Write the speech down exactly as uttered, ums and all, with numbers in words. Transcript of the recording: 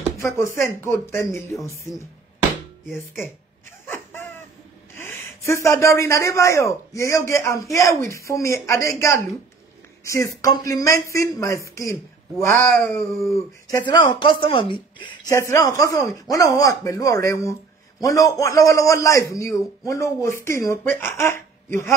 Mo fẹ́ kó send gold ten million sí mi. Yes kẹ́. Sister Doreen Adébáyọ̀, Yeyoge, I'm here with Fumi Adegalu. She's complimenting my skin. Wow. Ṣé ti rí àwọn customer mi? Ṣé ti rí àwọn customer mi? Wọ́n náà wọ́n wà pẹ̀lú ọ̀rẹ́ wọn. Wọ́n lọ́wọ́lọ́wọ́ live ni o. Wọ́n ló wo skin wọn pé, ah ah, you have.